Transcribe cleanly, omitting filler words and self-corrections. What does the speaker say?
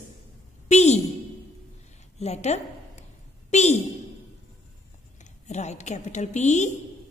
P. Letter P. Write capital P.